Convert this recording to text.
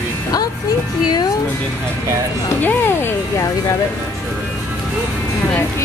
Oh, thank you. Someone didn't have cash. Yay! Yeah, let me grab it. All right.